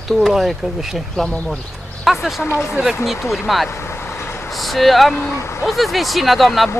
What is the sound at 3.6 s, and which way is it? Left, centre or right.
Vehicle, left.